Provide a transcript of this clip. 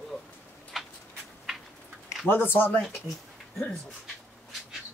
मैले त सरलाई।